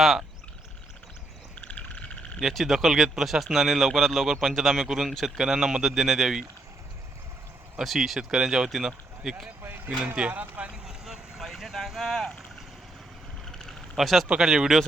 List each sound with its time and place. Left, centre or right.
1.5 s frog: left
2.5 s speech: centre
7.9 s speech: centre
9.6 s speech: right
10.2 s speech: right
10.7 s vehicle: centre
13.9 s speech: centre